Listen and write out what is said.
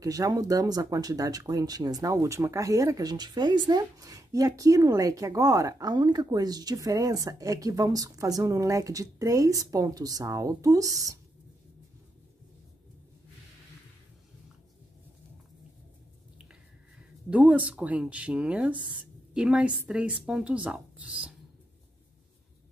Que já mudamos a quantidade de correntinhas na última carreira que a gente fez, né? E aqui no leque agora, a única coisa de diferença é que vamos fazer um leque de 3 pontos altos, duas correntinhas e mais 3 pontos altos.